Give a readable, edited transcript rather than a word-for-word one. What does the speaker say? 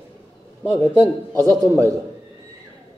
ما ۋەتەن ئازاد بولمايدۇ.